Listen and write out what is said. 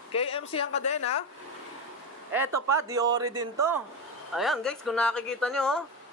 KMC ang kadena. Eto pa, Deore din to. Ayan guys, kung nakikita nyo, oh.